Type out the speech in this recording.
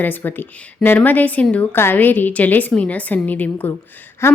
सरस्वती, नर्मदे सिंधू कावेरी जलेस्मिन सन्निधिम कुरु. हा.